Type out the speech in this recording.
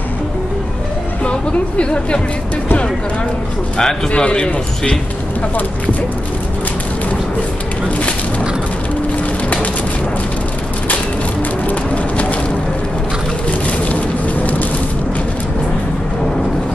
No, ¿podemos ayudarte a abrir este? Es que lo cargaron mucho. Ah, entonces lo abrimos, sí. Japón, ¿sí?